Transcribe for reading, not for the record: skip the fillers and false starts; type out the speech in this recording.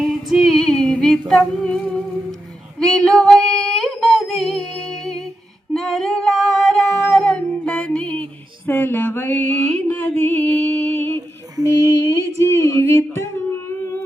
జీవితం విలువైనది, నరులారా రండని సెలవైనది. నీ జీవితం.